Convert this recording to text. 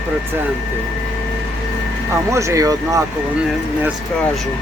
Проценти. А може, і однаково, не скажу.